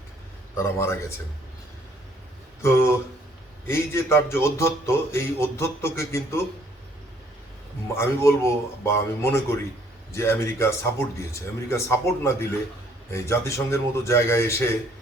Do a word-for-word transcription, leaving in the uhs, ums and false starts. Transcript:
তারা মারা গেছেন। তো এই যে তার যে ঔদ্ধত্য, এই ঔদ্ধত্যকে কিন্তু আমি বলবো বা আমি মনে করি যে আমেরিকা সাপোর্ট দিয়েছে। আমেরিকা সাপোর্ট না দিলে এই জাতিসংঘের মতো জায়গায় এসে।